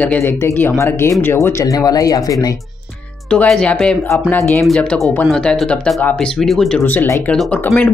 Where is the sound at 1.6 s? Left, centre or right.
Left.